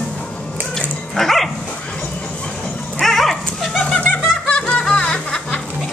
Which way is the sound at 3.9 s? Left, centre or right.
Left.